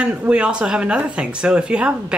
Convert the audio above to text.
And we also have another thing. So if you have